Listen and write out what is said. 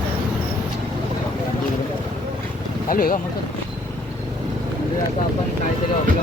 चालू आहे का मग? म्हणजे आता आपण काहीतरी.